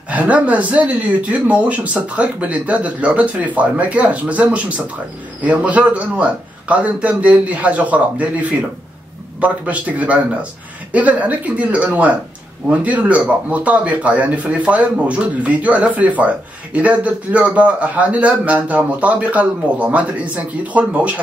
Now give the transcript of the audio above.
هنا مازال اليوتيوب ماهوش مصدقك باللي انت درت لعبه Free Fire، ما كانش، مازال مش مصدقك، هي مجرد عنوان. قادر انت مدير لي حاجة أخرى، مدير لي فيلم برك باش تكذب على الناس. إذا أنا كي ندير العنوان وندير اللعبة مطابقه، يعني Free Fire موجود الفيديو على Free Fire. إذا درت لعبه حنلعب معناتها مطابقه للموضوع، معناتها الإنسان كي يدخل ماهوش.